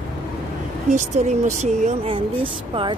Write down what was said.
History Museum, and this part.